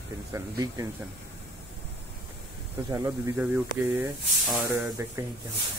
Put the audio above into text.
Tension, big tension. तो चलो दीदी अभी उठ गई है और देखते हैं क्या होता है।